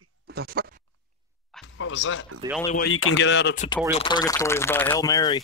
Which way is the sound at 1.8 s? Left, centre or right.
Left.